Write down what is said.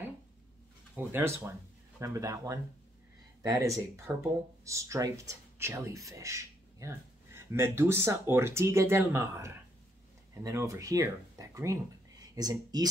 Oh, there's one. Remember that one? That is a purple striped jellyfish. Yeah. Medusa ortiga del mar. And then over here, that green one is an